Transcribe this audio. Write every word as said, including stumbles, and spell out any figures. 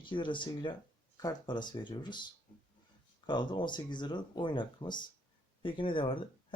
iki lirasıyla kart parası veriyoruz. Kaldı on sekiz liralık oyun hakkımız. Peki ne de vardı?